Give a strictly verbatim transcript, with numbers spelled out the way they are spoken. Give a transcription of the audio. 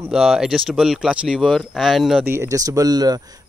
The adjustable clutch lever and uh, the adjustable uh,